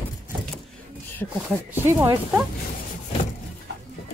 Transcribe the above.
¿Sigo esta?